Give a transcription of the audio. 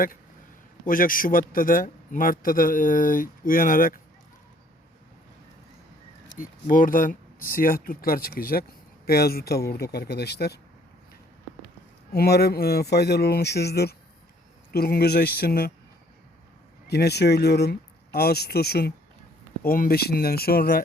Ocak, Şubat'ta da Mart'ta da uyanarak buradan siyah dutlar çıkacak. Beyaz duta vurduk arkadaşlar. Umarım faydalı olmuşuzdur. Durgun göz aşısını yine söylüyorum. Ağustos'un 15'inden sonra.